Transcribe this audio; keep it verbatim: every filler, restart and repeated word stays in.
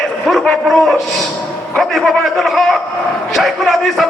পূর্বপুরুষ খতিব ওবায়দুল হক, শাইখুল হাদিস।